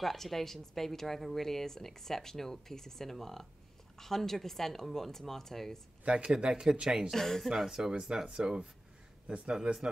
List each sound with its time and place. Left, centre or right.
0.0 s a woman's voice: centre
6.0 s speech: right
7.1 s a woman's voice: centre
7.9 s speech: right
8.2 s speech: centre
9.3 s speech: right